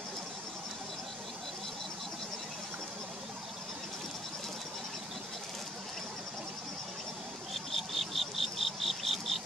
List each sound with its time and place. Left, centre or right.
7.5 s insect: centre